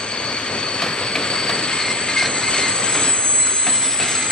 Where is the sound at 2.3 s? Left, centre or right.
Left.